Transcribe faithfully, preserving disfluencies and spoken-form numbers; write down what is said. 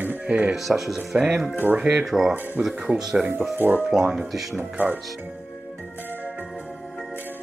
Air such as a fan or a hairdryer with a cool setting before applying additional coats.